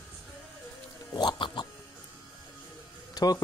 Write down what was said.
Talk.